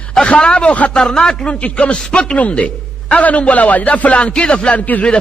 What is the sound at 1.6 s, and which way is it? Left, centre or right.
Speech, left.